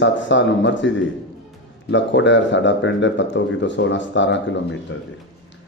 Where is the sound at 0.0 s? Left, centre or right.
Left.